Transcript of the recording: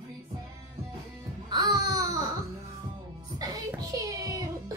Oh, so cute.